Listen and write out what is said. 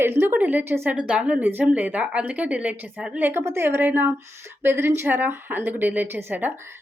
ఎందుకు డిలీట్ చేశాడు? దానిలో నిజం లేదా? అందుకే డిలీట్ చేశాడు. లేకపోతే ఎవరైనా బెదిరించారా? అందుకు డిలీట్ చేశాడా?